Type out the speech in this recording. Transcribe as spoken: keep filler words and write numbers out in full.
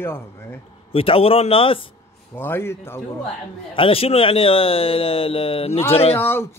وياهم إيه. ويتعورون ناس؟ وايد تعورون. على شنو يعني آه، النجرة؟